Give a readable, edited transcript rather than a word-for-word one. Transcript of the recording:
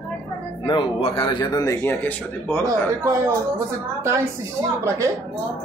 Não, o acarajé da neguinha aqui é show de bola, cara. Não, E qual é você tá insistindo pra quê?